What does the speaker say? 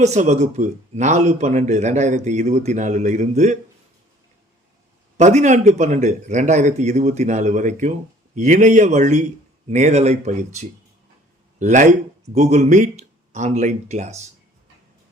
இலவச வகுப்பு 4/12/2024 இருந்து 14/12/2024 வரைக்கும் இணைய வழி நேரலை பயிற்சி, live Google Meet online class.